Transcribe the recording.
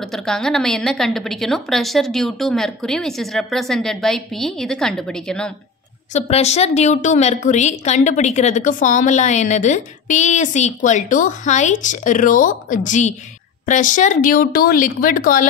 கொடுத்துருக்காங்க. நம்ம என்ன கண்டுபிடிக்கணும்? Pressure due to mercury, which is represented by P, இது கண்டுபிடிக்கணும். So pressure due to mercury கண்டுபிடிக்கிறதுக்கு ஃபார்முலா என்னது? P is equal to H rho G. Pressure due to liquid column.